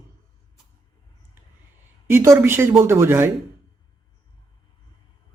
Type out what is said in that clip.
ইতর বিশেষ বলতে বোঝায়।